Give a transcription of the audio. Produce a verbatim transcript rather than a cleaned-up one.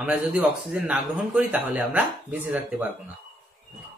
আমরা যদি অক্সিজেন না গ্রহণ করি তাহলে আমরা বেঁচে থাকতে পারবো না।